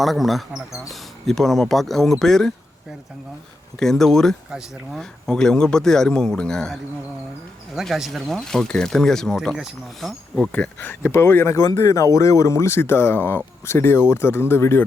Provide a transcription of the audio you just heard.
வணக்கம்ண்ணா. வணக்கம். இப்போ நம்ம பார்க்க உங்கள் பேர்? பேர் தங்கம். ஓகே, எந்த ஊர்? காசி தர்மம். ஓகே, உங்களை பற்றி அறிமுகம் கொடுங்க. அறிமுகம் அதான் காசி தர்மம். ஓகே, தென்காசி மாவட்டம். தென்காசி மாவட்டம். ஓகே, இப்போ எனக்கு வந்து நான் ஒரே ஒரு முள் சீத்தா செடியை ஒருத்தர் இருந்து வீடியோ.